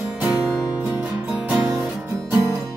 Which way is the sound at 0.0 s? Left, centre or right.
Centre.